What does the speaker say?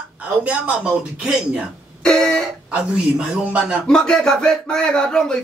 Aũme ama Mount Kenya. Athwii mayũmbana. Makeka Atongoi